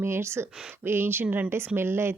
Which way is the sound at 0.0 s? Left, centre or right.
Right.